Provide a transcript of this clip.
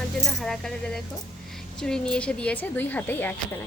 আমার জন্য হারা কালারে দেখো চুড়ি নিয়ে এসে দিয়েছে, দুই হাতেই, এক হাতে না।